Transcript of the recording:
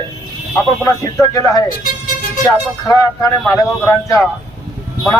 आपण पुन्हा सिद्ध केलं आहे की आपण खऱ्या अर्थाने मालेगावकरांच्या मना.